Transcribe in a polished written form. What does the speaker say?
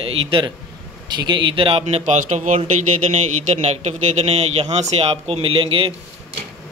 इधर, ठीक है, इधर आपने पॉजिटिव वोल्टेज दे देने, इधर नेगेटिव दे देने हैं। यहाँ से आपको मिलेंगे।